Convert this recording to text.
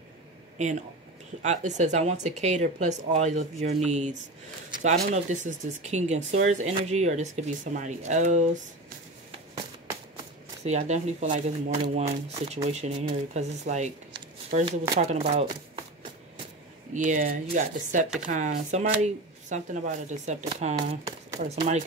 And it says, I want to cater plus all of your needs. So I don't know if this is this King and Swords energy or this could be somebody else. See, I definitely feel like there's more than one situation in here because it's like, first it was talking about, yeah, you got Decepticon. Somebody, something about a Decepticon, or somebody.